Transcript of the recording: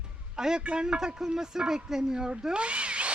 Ayaklarının takılması bekleniyordu.